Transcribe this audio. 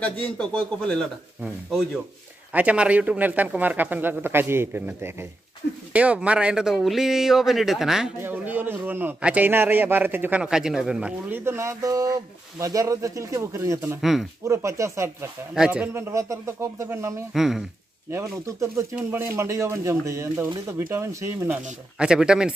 Kajiñ pe okoy ko pe lelada. Ojo. Acha, mar YouTube neltan ko mar kape nelada do kaji pe mente kaji. Yo, mar enre do uli yo ben ide tana. Ya, uli yo ling ruano. Acha, ina reya bare te jokano kaji no ben mar. Uli do na do bajar re do chilke bu kiringe tana. Pura 50-60 taka. Acha. Aben ben roba tar do kom te ben namiya. Ne ben utu tar do chimin bani mandi ben jom daiya. Endo uli do vitamin C mena nende. Acha, vitamin.